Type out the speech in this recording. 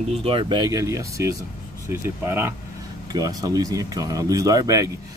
Luz do airbag ali acesa. Se vocês reparar, aqui ó, essa luzinha aqui ó, a luz do airbag.